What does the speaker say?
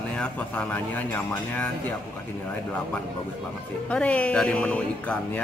Suasananya, nyamannya sih aku kasih nilai 8, bagus banget sih. Hore. Dari menu ikannya.